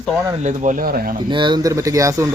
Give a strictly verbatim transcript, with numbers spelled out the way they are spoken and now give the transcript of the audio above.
തോന്നണില്ല ഇത് ബൊലേറോയാണ്. പിന്നെ അതെന്തൊരു മറ്റേ ഗ്യാസ് കൊണ്ട്.